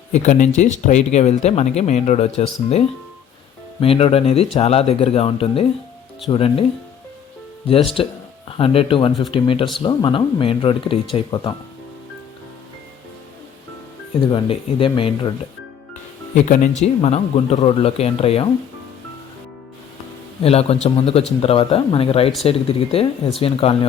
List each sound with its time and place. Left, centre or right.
0.1 s speech: left
7.7 s speech: left
14.2 s speech: left
16.8 s speech: left
20.4 s speech: left